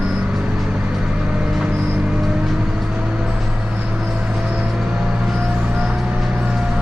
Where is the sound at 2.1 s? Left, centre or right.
Centre.